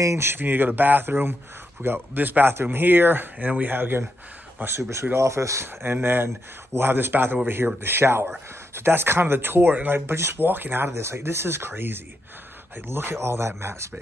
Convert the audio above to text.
If you need to go to the bathroom, we got this bathroom here, and then we have, again, my super sweet office, and then we'll have this bathroom over here with the shower. So that's kind of the tour. And but just walking out of this, like, this is crazy. Like, look at all that mat space.